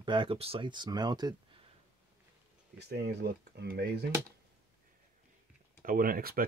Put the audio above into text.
Backup sights mounted. These things look amazing. I wouldn't expect